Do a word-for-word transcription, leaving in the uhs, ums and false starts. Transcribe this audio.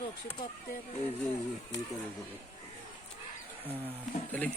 এই যে এই যে এই করে। হ্যাঁ, তাহলে।